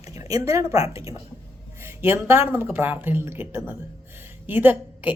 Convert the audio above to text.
എന്തിനാണ് പ്രാർത്ഥിക്കുന്നത്? എന്താണ് നമുക്ക് പ്രാർത്ഥനയിൽ നിന്ന് കിട്ടുന്നത്? ഇതൊക്കെ.